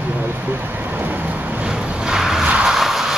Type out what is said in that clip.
Ja, alles cool.